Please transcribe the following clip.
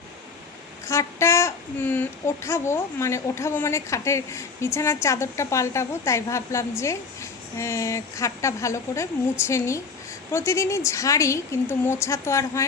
খাটটা ওঠাবো মানে খাটের বিছানার চাদরটা পাল্টাবো, তাই ভাবলাম যে খাটটা ভালো করে মুছে নিই। প্রতিদিনই ঝাড়ি, কিন্তু মোছা তো আর হয়।